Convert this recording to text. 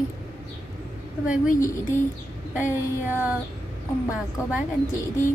Bye bye quý vị đi. Bye ông bà cô bác anh chị đi.